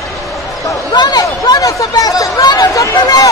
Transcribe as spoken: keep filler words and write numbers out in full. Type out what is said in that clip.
Run it, run it, Sebastian, run it, jump around.